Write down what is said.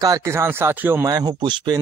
नमस्कार किसान साथियों, मैं हूं पुष्पेंद्र।